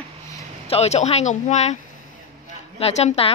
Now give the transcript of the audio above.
Chậu ở chậu hai ngồng hoa là 180.